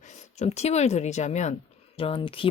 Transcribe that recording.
좀 팁을 드리자면 이런 귀